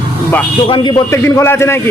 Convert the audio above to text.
বাহ, দোকান কি প্রত্যেকদিন খোলা আছে নাকি?